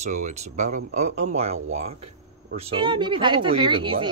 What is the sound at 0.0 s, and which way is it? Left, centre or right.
Speech, right.